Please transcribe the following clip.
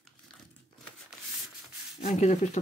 Anche da questa.